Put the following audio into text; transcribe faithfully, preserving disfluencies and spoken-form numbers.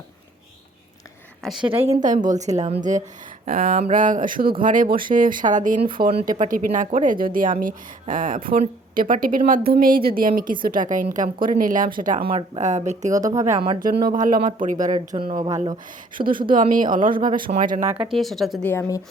আর সেটাই কিন্তু আমি বলছিলাম যে আমরা শুধু ঘরে বসে সারাদিন ফোন টেপাটিপি না করে যদি আমি ফোন টেপাটিপির মাধ্যমেই যদি আমি কিছু টাকা ইনকাম করে নিলাম, সেটা আমার ব্যক্তিগতভাবে আমার জন্য ভালো, আমার পরিবারের জন্য ভালো। শুধু শুধু আমি অলসভাবে সময়টা না কাটিয়ে সেটা যদি আমি।